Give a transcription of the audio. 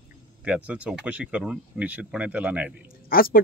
त्याचं चौकशी करून निश्चितपणे त्याला न्याय देईल. आज.